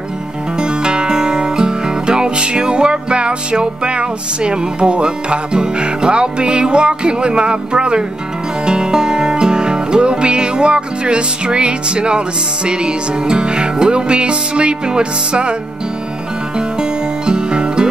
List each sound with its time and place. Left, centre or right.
0.6 s music: right
17.3 s music: right